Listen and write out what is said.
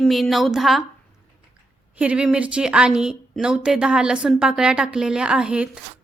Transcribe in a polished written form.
मी 9-10 हिरवी मिरची आणि 9 ते 10 लसूण पाकळ्या टाकलेल्या आहेत.